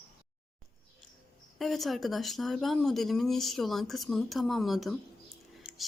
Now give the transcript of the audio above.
Evet arkadaşlar, ben modelimin yeşil olan kısmını tamamladım.